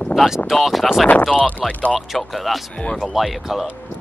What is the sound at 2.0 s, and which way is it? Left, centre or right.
Speech, centre.